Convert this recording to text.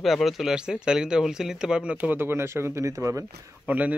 আবারও চলে আসছে, চাইলে কিন্তু হোলসেল নিতে পারবেন অথবা দোকানে এসে কিন্তু নিতে পারবেন। অনলাইনে।